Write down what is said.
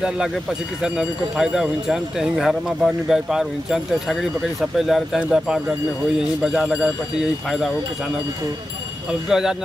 बजार लागेपछि किसानहरूको फाइदा हुन्छन्, त्यहीँ घरमा बढ्ने व्यापार हुन्छन्, त्यो छाग्री बकरी सबै ल्याएर त्यहीँ व्यापार गर्ने हो। यहीँ बजार लगाएपछि यही फाइदा हो किसानहरूको। अब बजार।